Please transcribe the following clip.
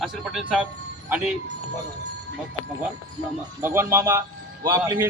नासिर पटेल साहेब आणि भगवान मामा व आपले हे.